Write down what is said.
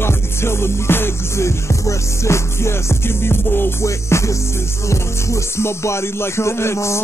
Body telling me exit. Breast said yes, give me more wet kisses. Twist my body like the X.